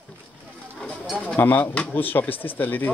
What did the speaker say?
Mama, whose shop is this, the lady?